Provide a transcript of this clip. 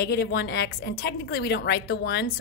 Negative 1x, and technically we don't write the 1, so